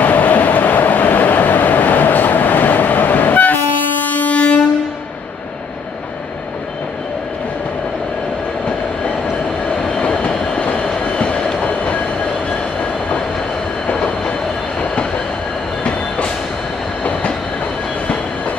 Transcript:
(no speech)